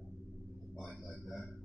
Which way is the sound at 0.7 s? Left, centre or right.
Centre.